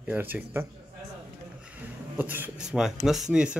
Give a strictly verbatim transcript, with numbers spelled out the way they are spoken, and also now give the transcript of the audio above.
Gerçekten. Otur İsmail. Nasılsın, iyisin?